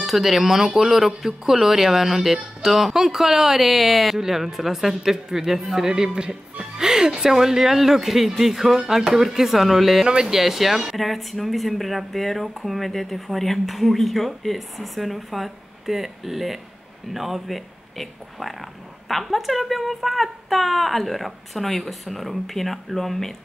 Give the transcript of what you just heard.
Fatto vedere monocolore o più colori, avevano detto un colore. Giulia non se la sente più di essere ripresa. Siamo a livello critico, anche perché sono le 9:10, eh. Ragazzi, non vi sembrerà vero, come vedete fuori è buio e si sono fatte le 9:40. Ma ce l'abbiamo fatta! Allora, sono io che sono rompina, lo ammetto.